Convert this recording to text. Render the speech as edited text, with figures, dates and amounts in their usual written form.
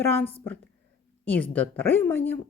Транспорт із дотриманням.